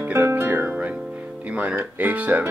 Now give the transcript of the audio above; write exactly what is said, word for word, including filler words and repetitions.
Get up here, right? D minor, A seven.